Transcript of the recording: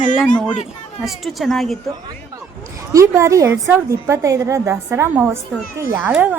ಎಲ್ಲ ನೋಡಿ, ಅಷ್ಟು ಚೆನ್ನಾಗಿತ್ತು. ಈ ಬಾರಿ 2025ರ ದಸರಾ ಮಹೋತ್ಸವಕ್ಕೆ ಯಾವ್ಯಾವ